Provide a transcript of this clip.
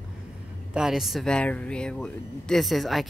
That is very, this is, I